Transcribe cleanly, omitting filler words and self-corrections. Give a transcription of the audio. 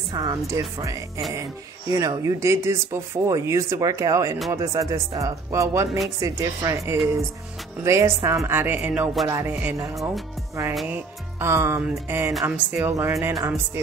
Time different? And you know, you did this before, you used to work out and all this other stuff. Well, what makes it different is last time I didn't know what I didn't know, right? And I'm still learning. I'm still